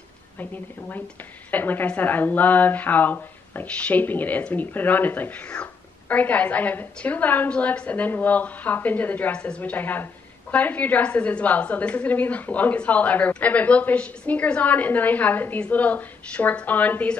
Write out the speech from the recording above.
Might need it in white. And like I said, I love how like shaping it is. When you put it on, it's like. All right guys, I have two lounge looks and then we'll hop into the dresses, which I have quite a few dresses as well. So this is gonna be the longest haul ever. I have my Blowfish sneakers on, and then I have these little shorts on. These